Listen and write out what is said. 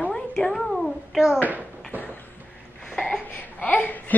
No, I don't. Do.